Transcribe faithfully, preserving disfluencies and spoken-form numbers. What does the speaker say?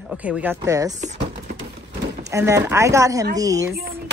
Okay, we got this. And then I got him these.